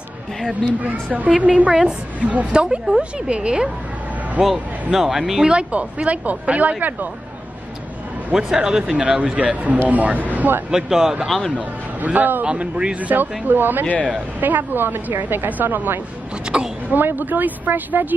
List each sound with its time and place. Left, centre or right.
0.7 s speech: right
4.9 s speech: centre
5.5 s speech: right
8.3 s speech: centre; by 10.6 s right
10.7 s speech: centre
11.2 s speech: centre
11.5 s a woman's voice: right
12.4 s speech: centre
13.1 s a woman's voice: right
16.5 s speech: right
16.9 s a woman's voice: right